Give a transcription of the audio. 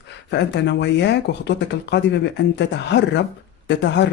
فأنت نواياك وخطوتك القادمة بأن تتهرب.